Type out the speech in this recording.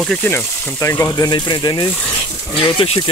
Aqui não. Vamos tá engordando aí, prendendo em outro chiqueiro.